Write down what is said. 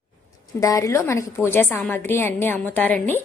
దారిలో మనకి పూజా సామాగ్రి అన్నీ అమ్ముతారండి.